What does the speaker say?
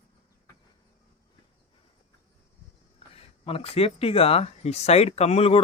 మనకు సేఫ్టీగా ఈ సైడ్ కమ్ములు కూడా.